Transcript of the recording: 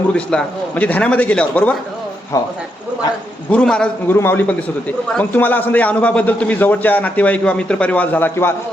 दिसला, म्हणजे ध्यानामध्ये गेल्यावर, बरोबर? हो, गुरु महाराज, गुरु माऊली पण दिसत होते. मग तुम्हाला असं या अनुभवाबद्दल तुम्ही जवळच्या नातेवाईक किंवा मित्रपरिवार झाला किंवा